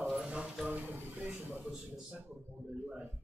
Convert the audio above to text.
Not only computation, but also the second model you had.